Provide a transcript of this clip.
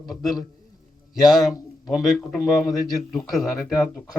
बद्दल या बॉम्बे कुटुंबामध्ये जे दुःख झाले त्या दुःखा.